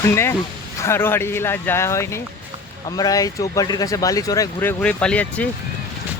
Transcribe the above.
Marwari hill আর যাওয়া হয়নি। আমরা এই চৌপাটির কাছে বালি চোরায় ঘুরে ঘুরে পালিয়ে যাচ্ছি।